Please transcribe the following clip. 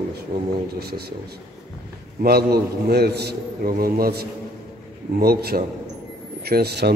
მომავალ დღესასწაულს. მადლობთ ღმერთს, რომელმაც მოგვცა ჩვენ.